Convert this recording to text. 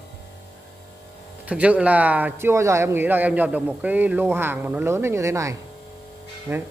Thực sự là chưa bao giờ em nghĩ là em nhập được một cái lô hàng mà nó lớn như thế này. Đấy.